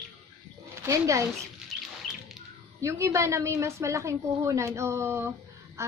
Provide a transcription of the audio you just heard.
Yan guys. Yung iba na may mas malaking puhunan o